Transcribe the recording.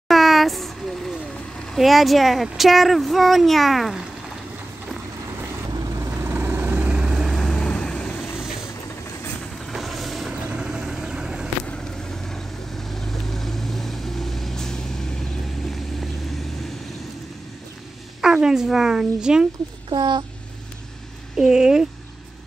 Was jedzie Czerwonia. A więc wam dziękówka i.